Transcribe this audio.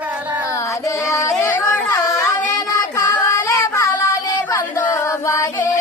ಅದೇ ಅದೇ ಗೋಡಾವೇನ ಕಾವಲೆ ಬಾಲಲೆ ಬಂದು ಬಾಗೆ.